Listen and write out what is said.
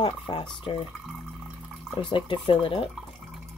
Faster. I just like to fill it up.